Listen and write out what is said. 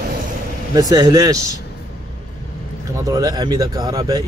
ما ساهلاش. كنهضروا على أعمدة كهربائية.